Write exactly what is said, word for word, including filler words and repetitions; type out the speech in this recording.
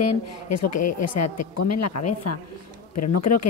Es lo que, o sea, te comen la cabeza. Pero no creo que